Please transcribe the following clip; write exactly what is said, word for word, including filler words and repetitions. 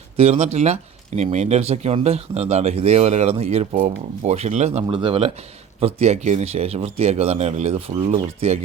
തീർന്നിട്ടില്ല, ഇനി മെയിന്റനൻസ് ഒക്കെ ഉണ്ട്. എന്താണ് ഇതേപോലെ കിടന്ന് ഈ ഒരു പോ പോർഷനിൽ നമ്മളിതേപോലെ വൃത്തിയാക്കിയതിന് ശേഷം വൃത്തിയാക്കുക തന്നെ കണ്ടില്ലേ, ഇത് ഫുള്ള് വൃത്തിയാക്കി.